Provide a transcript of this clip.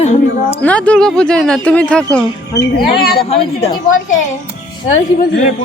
না, দুর্গা পূজায় না, তুমি থাকো। কি বলছে?